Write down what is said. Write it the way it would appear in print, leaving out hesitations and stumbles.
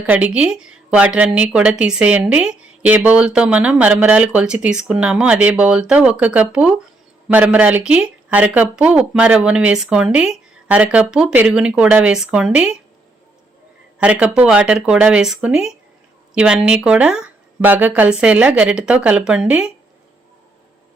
కడిగి వాటర్ అన్నీ కూడా తీసేయండి. ఏ బౌల్తో మనం మరమరాలు కొలిచి తీసుకున్నామో అదే బౌల్తో 1 కప్పు మరమరాలకి అరకప్పు ఉప్మా రవ్వను వేసుకోండి. అరకప్పు పెరుగుని కూడా వేసుకోండి. అరకప్పు వాటర్ కూడా వేసుకుని ఇవన్నీ కూడా బాగా కలిసేలా గరిటెతో కలపండి.